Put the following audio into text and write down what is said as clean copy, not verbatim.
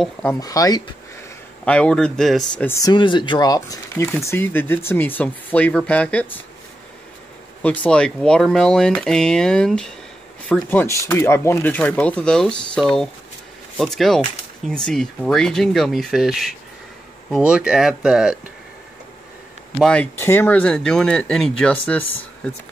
I'm hype. I ordered this as soon as it dropped. You can see they did send me some flavor packets. Looks like watermelon and fruit punch sweet. I wanted to try both of those, so let's go. You can see Raging Gummi Fish. Look at that. My camera isn't doing it any justice. It's